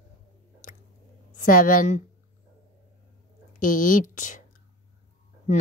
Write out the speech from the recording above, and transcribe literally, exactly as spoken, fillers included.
seven, eight.